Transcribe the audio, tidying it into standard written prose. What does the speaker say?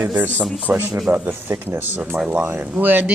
There's some question about the thickness of my line. Where.